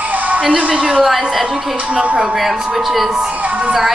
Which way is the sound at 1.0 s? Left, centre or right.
Centre.